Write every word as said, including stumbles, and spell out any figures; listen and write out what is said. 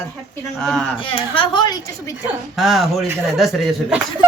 Happy हा. हा, होळीच्या शुभेच्छा. हा, होळीच्या नाही, दसऱ्याच्या शुभेच्छा.